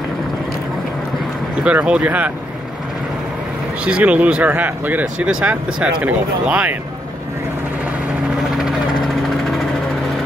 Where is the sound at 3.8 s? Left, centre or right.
Centre.